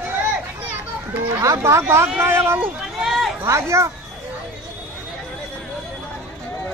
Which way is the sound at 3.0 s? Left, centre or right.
Centre.